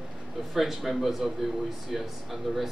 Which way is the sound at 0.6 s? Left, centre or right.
Centre.